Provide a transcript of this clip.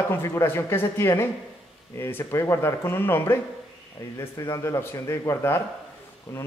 La configuración que se tiene, se puede guardar con un nombre. Ahí le estoy dando la opción de guardar con un